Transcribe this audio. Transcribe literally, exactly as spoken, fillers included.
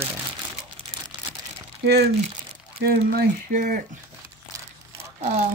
Here's, here's my shirt. Uh,